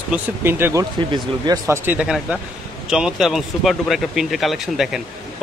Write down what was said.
Exclusive প্রিন্টের gold three পিসগুলো। Viewers, ফার্স্টেই দেখেন একটা চমৎকার এবং সুপার ডুপার একটা প্রিন্টের কালেকশন দেখেন।